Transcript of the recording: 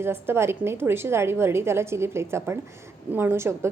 जास्त बारीक नाही, थोडीशी जाडी भरडी, त्याला चिली फ्लेक्स आपण म्हणू शकतो.